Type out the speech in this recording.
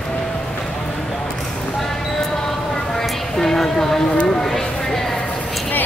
Nanonood ng kanyang movie.